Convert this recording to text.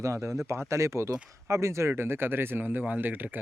அதை வந்து பார்த்தாலே போதும் அப்படின்னு சொல்லிட்டு வந்து கதிரேசன் வந்து வாழ்ந்துக்கிட்டு இருக்காரு.